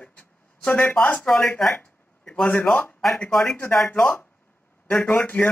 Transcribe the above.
So they passed Rowlatt Act. It was a law, and according to that law, they told clearly.